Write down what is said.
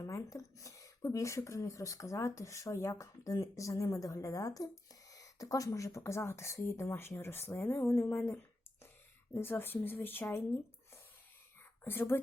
Експерименти, побільше про них розказати, що як за ними доглядати. Також можу показати свої домашні рослини, вони в мене не зовсім звичайні. Зробити.